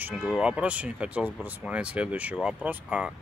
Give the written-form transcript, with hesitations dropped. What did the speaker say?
Вопрос. Сегодня хотелось бы рассмотреть следующий вопрос. А